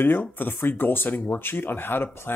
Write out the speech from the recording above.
Video for the free goal setting worksheet on how to plan.